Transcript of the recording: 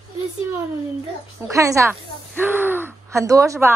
몇십만 원인데? 我看一下，很多是吧？